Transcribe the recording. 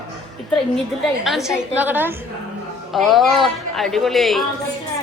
ഇത്ര ഇതിന്റെ നോക്കട്ടെ. ഓ, അടിപൊളിയായി.